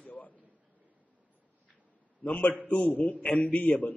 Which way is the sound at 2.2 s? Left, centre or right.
Left.